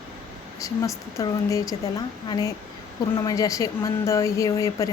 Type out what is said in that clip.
असे मस्त तळून द्यायचे त्याला आणि पूर्ण म्हणजे असे मंद हे होईपर्यंत.